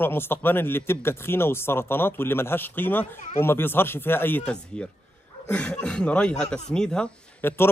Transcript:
مستقبلا اللي بتبقى تخينة والسرطانات واللي ملهاش قيمة وما بيظهرش فيها اي تزهير. ريها، تسميدها، التربة.